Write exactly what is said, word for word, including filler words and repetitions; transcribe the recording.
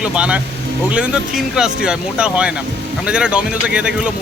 বানায়, ওগুলো কিন্তু থিন ক্রাস্টি হয়, মোটা হয় না। আমরা যারা ডমিনোজে খেয়ে থাকি, ওগুলো।